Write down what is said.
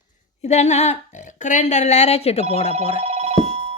இதை நான் கிரைண்டரில் அரைச்சிட்டு போட போகிறேன்.